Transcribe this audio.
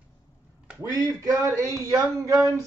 We've got a Young Guns